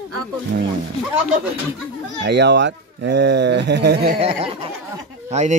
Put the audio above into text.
អរគុណ ហើយយកអត់អេហើយនេះ។